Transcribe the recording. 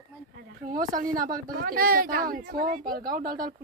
Pringo salni naba gita te·sata angko balgao daldal.